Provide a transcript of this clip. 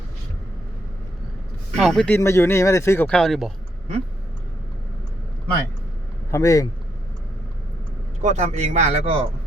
อ้าวพี่ตินมาอยู่นี่ไม่ได้ซื้อกับข้าวนี่บอก ไม่ ทำเอง ก็ทำเองบ้างแล้วก็